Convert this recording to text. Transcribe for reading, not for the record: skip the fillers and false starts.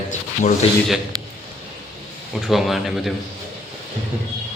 મોડું થઈ ગયું છે ઉઠવામાં અને બધું.